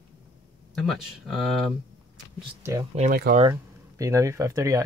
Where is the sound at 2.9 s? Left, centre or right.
Right.